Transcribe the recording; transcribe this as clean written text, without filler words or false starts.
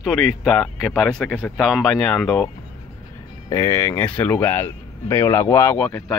Turistas que parece que se estaban bañando en ese lugar. Veo la guagua que está